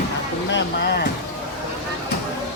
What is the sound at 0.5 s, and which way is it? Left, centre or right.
Speech, left.